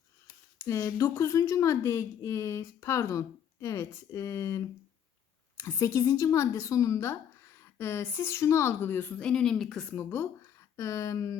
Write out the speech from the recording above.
9. Maddeye, pardon, evet, 8. madde sonunda siz şunu algılıyorsunuz. En önemli kısmı bu.